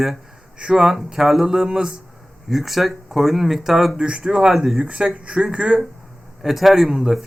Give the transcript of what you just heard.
Şu an karlılığımız yüksek. Coin'in miktarı düştüğü halde yüksek. Çünkü Ethereum'un da